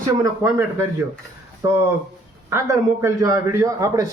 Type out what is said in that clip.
મને કોમેન્ટ કરજો, તો આગળ મોકલજો આ વિડીયો આપણે.